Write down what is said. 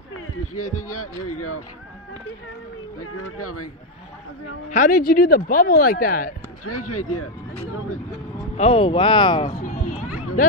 You see anything yet? Here you go. Thank you for coming. How did you do the bubble like that? JJ did. Oh, wow.